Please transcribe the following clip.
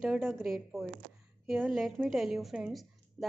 A great poet. Here, let me tell you friends.